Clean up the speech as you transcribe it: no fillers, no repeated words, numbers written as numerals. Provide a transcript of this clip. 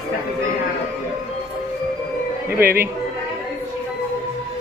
Hey, baby.